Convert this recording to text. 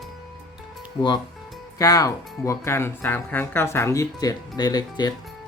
บวก 9 บวกกัน 3 ครั้ง 9 3 27 ได้เลข 7